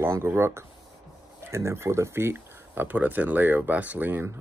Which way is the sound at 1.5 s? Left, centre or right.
Right.